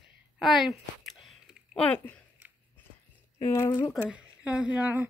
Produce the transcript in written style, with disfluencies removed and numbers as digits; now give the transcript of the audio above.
Hi. What? Okay. Yeah.